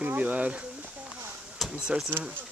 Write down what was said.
Gonna be loud. It starts to.